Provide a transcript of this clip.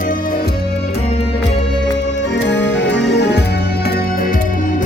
(no speech)